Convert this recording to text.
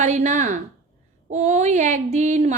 পারি না। ওই একদিন।